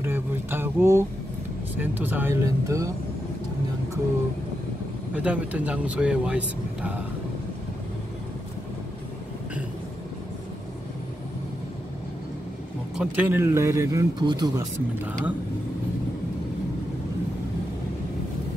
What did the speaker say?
그랩을 타고 센토사 아일랜드 작년 그 회담했던 장소에 와 있습니다. 뭐 컨테이너 내리는 부두 같습니다.